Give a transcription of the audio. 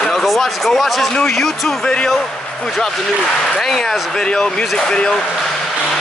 You know, go watch his new YouTube video. Who dropped a new bang ass video, music video.